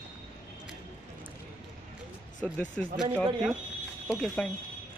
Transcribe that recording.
So this is the top view. Okay, fine.